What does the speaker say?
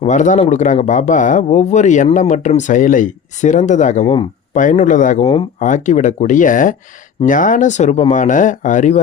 வரதானம் கொடுக்குறாங்க பாபா. ஒவ்வொரு எண்ணம் மற்றும் செயலை சிறந்ததாகவும் பயனுள்ளதாகவும் ஆக்கிவிடக்கூடிய ஞான சொரூபமான.